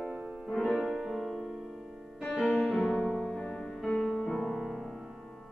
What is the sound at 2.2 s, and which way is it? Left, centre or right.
Music, centre.